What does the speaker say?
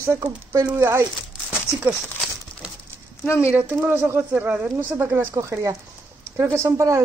Saco peluda. Ay, chicos. No miro, tengo los ojos cerrados. No sé para qué las cogería. Creo que son para